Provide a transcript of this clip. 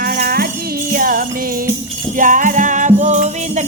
રાણાજી અમે પ્યારા ગોવિંદ.